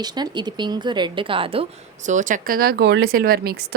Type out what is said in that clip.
ఇది pink red కాదు. So చక్కగా గోల్డ్ సిల్వర్ మిక్స్తో.